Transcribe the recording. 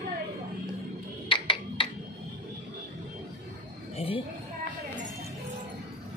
ఇది.